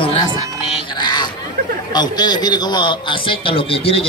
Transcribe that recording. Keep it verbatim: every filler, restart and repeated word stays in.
Raza negra. A ustedes, miren cómo aceptan lo que tienen que.